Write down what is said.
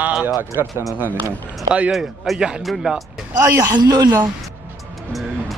هيا هاك غيرت أنا ثاني. هاي هيا هيا هيا حنونه. هيا حنونه.